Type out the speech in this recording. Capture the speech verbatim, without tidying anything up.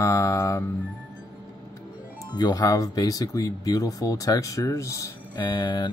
Um, you'll have basically beautiful textures and